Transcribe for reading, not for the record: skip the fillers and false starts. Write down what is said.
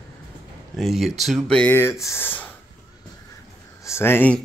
And you get two beds. Same